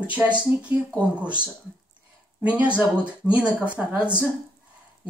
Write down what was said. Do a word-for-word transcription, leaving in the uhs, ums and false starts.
Участники конкурса. Меня зовут Нина Кавтарадзе.